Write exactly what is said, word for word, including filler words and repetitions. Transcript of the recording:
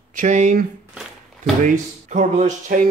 chain to this cordless chain.